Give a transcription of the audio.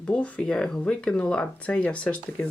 Був, я його викинула, а це я все ж таки.